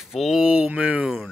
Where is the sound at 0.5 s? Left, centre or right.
Right.